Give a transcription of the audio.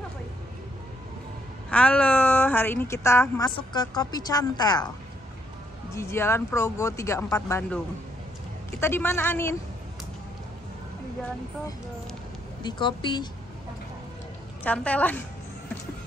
Halo, hari ini kita masuk ke Kopi Cantel di Jalan Progo 34 Bandung. Kita di mana, Anin? Di Jalan Progo. Di Kopi Cantelan.